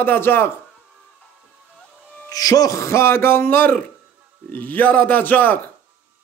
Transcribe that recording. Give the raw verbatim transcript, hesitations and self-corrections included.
Yaradacaq. Çox xaqanlar yaradacaq.